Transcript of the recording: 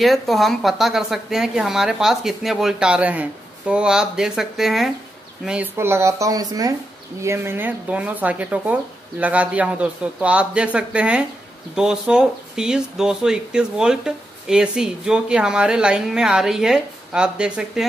ये तो हम पता कर सकते हैं कि हमारे पास कितने वोल्ट आ रहे हैं। तो आप देख सकते हैं, मैं इसको लगाता हूँ इसमें, ये मैंने दोनों सॉकेटों को लगा दिया हूँ दोस्तों। तो आप देख सकते हैं 230 231 वोल्ट AC जो कि हमारे लाइन में आ रही है, आप देख सकते हैं।